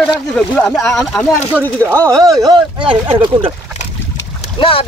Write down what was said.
ডাক দিবে আমি আর ধরে দিবে। ওই ওই আরে কোনটা না।